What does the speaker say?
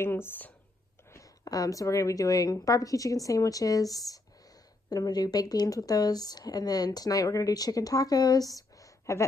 So we're going to be doing barbecue chicken sandwiches. Then I'm going to do baked beans with those. And then tonight we're going to do chicken tacos. I have